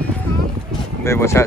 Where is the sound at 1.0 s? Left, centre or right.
Centre.